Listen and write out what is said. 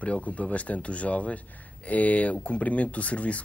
Preocupa bastante os jovens é o cumprimento do serviço.